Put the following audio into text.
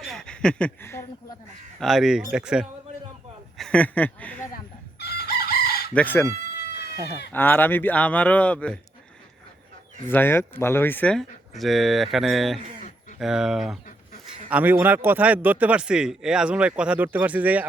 আরে দেখছেন, দেখছেন। আর আমি আমারও যাই হোক ভালো হয়েছে যে এখানে আমি ওনার কথায় ধরতে পারছি, এই আজমল ভাই কথা ধরতে পারছি যে।